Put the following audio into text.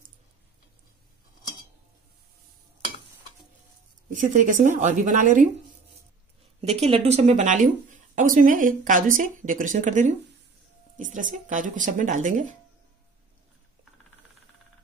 इसी तरीके से मैं और भी बना ले रही हूँ। देखिए लड्डू सब मैं बना ली हूँ। अब उसमें मैं एक काजू से डेकोरेशन कर दे रही हूँ। इस तरह से काजू को सब में डाल देंगे।